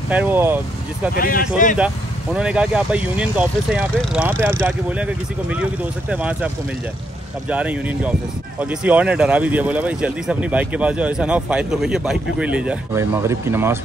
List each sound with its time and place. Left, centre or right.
0.1 s speech: centre
1.1 s speech: left
2.3 s speech: centre